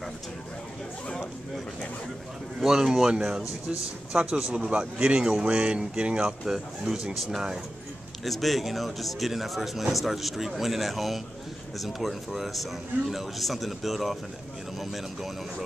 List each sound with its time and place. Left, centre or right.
2.6 s speech: centre
8.2 s speech: centre